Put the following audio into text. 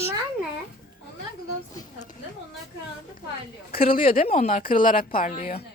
Bunlar ne? Onlar glow stick tatlım. Onlar karanlıkta parlıyor. Kırılıyor değil mi onlar? Kırılarak parlıyor.